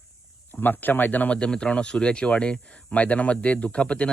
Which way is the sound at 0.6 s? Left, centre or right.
Left.